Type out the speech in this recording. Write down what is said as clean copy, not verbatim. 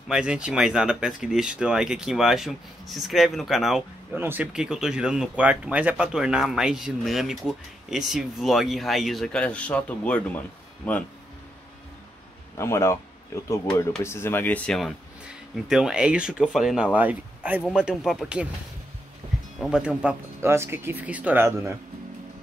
Mas antes de mais nada, peço que deixe o teu like aqui embaixo, se inscreve no canal. Eu não sei porque que eu tô girando no quarto, mas é pra tornar mais dinâmico esse vlog raiz aqui. Olha só, tô gordo, mano. Mano, na moral, eu tô gordo, eu preciso emagrecer, mano. Então é isso que eu falei na live. Ai, vamos bater um papo aqui. Vamos bater um papo. Eu acho que aqui fica estourado, né?